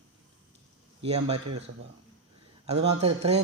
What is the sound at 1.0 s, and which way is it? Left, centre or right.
Speech, centre.